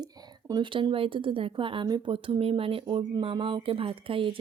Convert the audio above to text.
অনুষ্ঠান বাড়িতে। তো দেখো, আর আমি প্রথমে মানে ওর মামা ওকে ভাত খাইয়েছে।